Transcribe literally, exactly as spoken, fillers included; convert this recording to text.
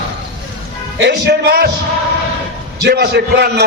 এই সেই মাস যে মাসে কোরআন।